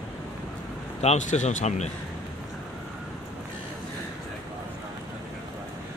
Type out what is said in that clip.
Tram station সামনে।